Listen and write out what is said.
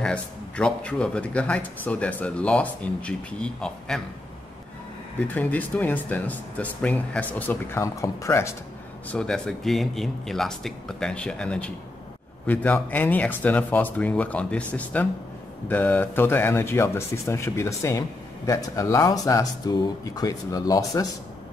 Has dropped through a vertical height, so there's a loss in GPE of M. Between these two instances, the spring has also become compressed, so there's a gain in elastic potential energy. Without any external force doing work on this system, the total energy of the system should be the same. That allows us to equate the losses.